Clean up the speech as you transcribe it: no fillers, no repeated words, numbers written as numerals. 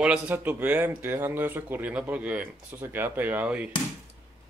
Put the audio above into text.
Bolas esa estupidez, estoy dejando eso escurriendo porque eso se queda pegado y.